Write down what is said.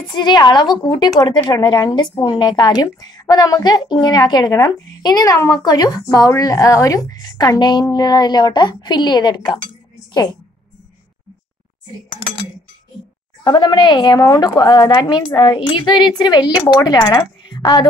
ഇച്ചിരി അളവ് കൂട്ടി കൊടുത്തിട്ടുണ്ട് 2 സ്പൂണിനേക്കാളും. അപ്പോൾ നമുക്ക് ഇങ്ങനെ ആക്കി എടുക്കണം. ഇനി നമുക്കൊരു ബൗൾ, ഒരു കണ്ടെയ്നറിലോട്ട് ഫില്ല് ചെയ്തെടുക്കാം. ഓക്കെ, അപ്പോൾ നമ്മുടെ amount, that means ഇതൊരു ഇച്ചിരി വലിയ ബോട്ടിലാണ്. അത്.